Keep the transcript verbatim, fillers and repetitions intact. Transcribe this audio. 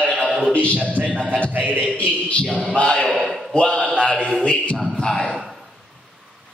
Inakurudisha tena katika ile nchi ambayo Bwana aliuita kae.